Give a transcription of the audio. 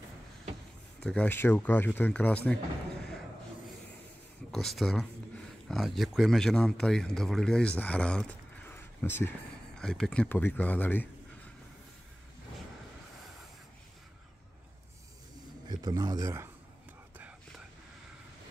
Tak já ještě ukážu ten krásný kostel. A děkujeme, že nám tady dovolili i zahrát. Jsme si i pěkně povykládali. Je to nádhera.